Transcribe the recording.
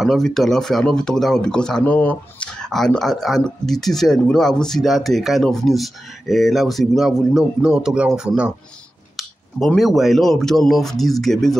I no fit talk that one because I know and the thing said we don't even see that kind of news. Like we say, we no talk that one for now. But meanwhile, a lot of people love this girl based.